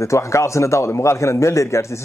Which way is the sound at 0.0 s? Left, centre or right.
Left.